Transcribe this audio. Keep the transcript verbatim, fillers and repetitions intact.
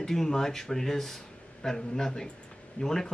Do much, but it is better than nothing. You wanna click.